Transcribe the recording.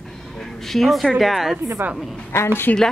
She used her dad's. Talking about me. And she left.